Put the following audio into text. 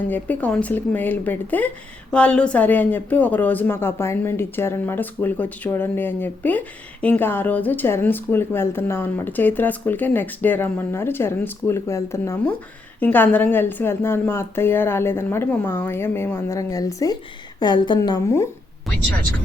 అని చెప్పి కౌన్సిల్కి మెయిల్ పెడితే వాళ్ళు సరే అని చెప్పి ఒక రోజు మాకు అపాయింట్మెంట్ ఇచ్చారనమాట, స్కూల్కి వచ్చి చూడండి అని చెప్పి. ఇంకా ఆ రోజు చరణ్ స్కూల్కి వెళ్తున్నాం అనమాట. చైత్ర స్కూల్కే నెక్స్ట్ డే రమ్మన్నారు, చరణ్ స్కూల్కి వెళ్తున్నాము. ఇంకా అందరం కలిసి వెళ్తున్నాం. మా అత్తయ్య రాలేదనమాట, మా మామయ్య మేము అందరం కలిసి వెళ్తున్నాము. Whitchurch.